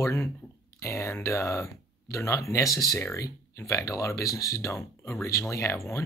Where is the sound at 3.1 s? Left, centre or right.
Left.